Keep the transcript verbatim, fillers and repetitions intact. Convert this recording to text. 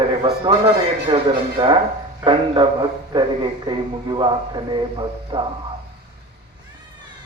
ಬಸವಣ್ಣರು ಏನ್ ಹೇಳಿದ್ರಂದ್ರ, ಕಂಡ ಭಕ್ತರಿಗೆ ಕೈ ಮುಗಿಯುವಾತನೇ ಭಕ್ತ.